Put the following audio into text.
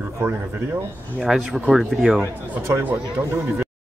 Recording a video? Yeah, I just recorded video. I'll tell you what, don't do any